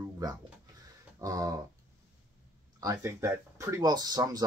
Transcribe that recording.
Vowel. I think that pretty well sums